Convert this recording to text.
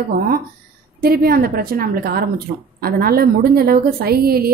திருப்பியும் அந்த பிரச்சனை நம்மளுக்கு ஆரம்பிச்சிடும். அதனால் முடிஞ்ச அளவுக்கு சைகையிலேயே.